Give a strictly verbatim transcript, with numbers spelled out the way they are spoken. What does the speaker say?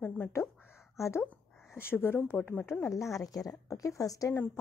மட்டும் அதுவும் சுகரும் போட்டு மட்டும் நல்லா அரைக்கிறேன். ஓகே, ஃபஸ்ட்டே நம்ம.